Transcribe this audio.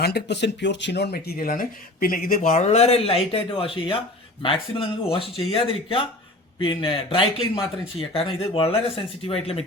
100% pure chinon material ആണ്. പിന്നെ ഇത് വളരെ ലൈറ്റായിട്ട് വാഷ് ചെയ്യുക. മാക്സിമം നിങ്ങൾക്ക് വാഷ് ചെയ്യാതിരിക്കുക. പിന്നെ ഡ്രൈ ക്ലീൻ മാത്രം ചെയ്യുക. കാരണം ഇത് വളരെ സെൻസിറ്റീവ് ആയിട്ടുള്ള.